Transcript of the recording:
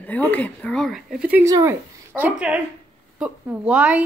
They're okay. They're all right. Everything's all right. Okay. But why?